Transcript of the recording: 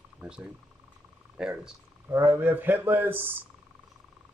Wait a second. There it is. All right, we have Hitless.